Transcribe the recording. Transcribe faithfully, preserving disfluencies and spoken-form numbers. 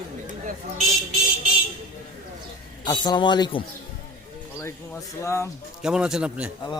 আসসালামু আলাইকুম। ওয়ালাইকুম আসসালাম। কেমন আছেন আপনি?